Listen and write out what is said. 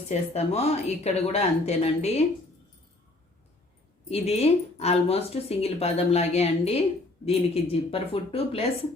చేస్తామో ఇక్కడ కూడా అంతేనండి. ఇది ఆల్మోస్ట్ సింగిల్ పాదం లాగే అండి. దీనికి zipper foot plus.